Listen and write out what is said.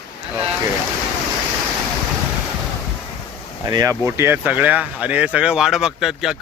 Okay. आणि या बोटी आहेत सगळ्या आणि हे सगळे वाट बघतात की.